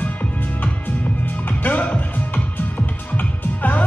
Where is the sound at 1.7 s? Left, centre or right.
Left.